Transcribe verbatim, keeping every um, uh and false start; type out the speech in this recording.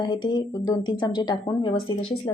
आहे ते दोन तीन चमचे टाकून व्यवस्थित अशी.